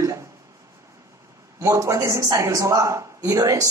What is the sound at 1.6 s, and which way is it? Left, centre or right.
A man's voice, right.